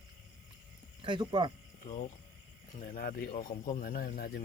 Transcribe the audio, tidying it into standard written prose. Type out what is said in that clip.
ไข่สุกป่ะ โลกในหน้าที่ออกคมๆหน่อยๆน่าจะ